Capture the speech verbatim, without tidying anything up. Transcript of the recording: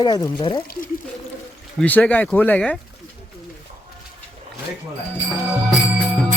काय तुमचा रे विषय काय खोल आहे काय?